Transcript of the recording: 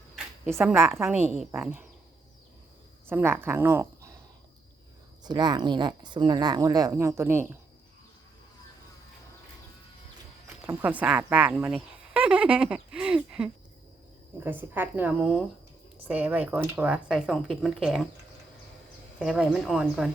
สิชำระทางนี้อีกบาดนี้ ชำระข้างนอก สิล้างนี่แหละ ซุมนั้นล้างหมดแล้ว ยังตัวนี้ ทำความสะอาดบ้านมื้อนี้ นี่ก็สิผัดเนื้อหมู แช่ไว้ก่อน เพราะว่าใส่ช่องฟรีซมันแข็ง แช่ไว้มันอ่อนก่อน